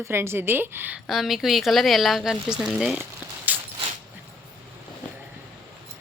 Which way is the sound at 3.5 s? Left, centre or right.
Right.